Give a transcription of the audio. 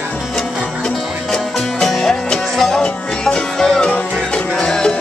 And the song.